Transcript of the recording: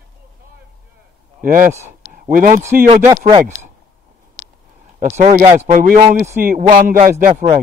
Yes, we don't see your death rags. Sorry guys, but we only see one guy's death rag.